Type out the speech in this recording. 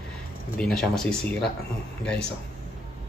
Hindi na siya masisira, guys, oh.